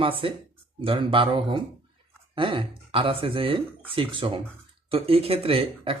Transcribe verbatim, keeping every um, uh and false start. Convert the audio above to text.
আছে, ধরেন বারো ওহম, হ্যাঁ, আর আছে যে সিক্স ওহম। তো এই ক্ষেত্রে এখন।